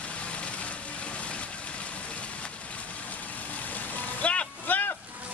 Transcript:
Left! Left!